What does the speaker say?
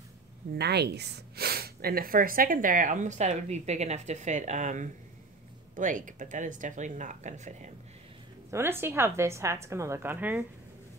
Nice. And for a second there, I almost thought it would be big enough to fit Blake, but that is definitely not going to fit him. So I want to see how this hat's going to look on her.